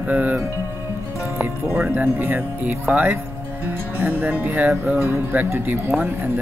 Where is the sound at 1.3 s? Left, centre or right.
Right.